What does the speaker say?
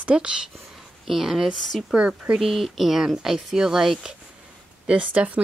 Stitch, and it's super pretty, and I feel like this definitely